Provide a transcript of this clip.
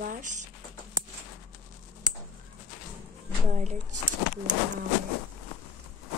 Var. Böyle çiçekli mavi.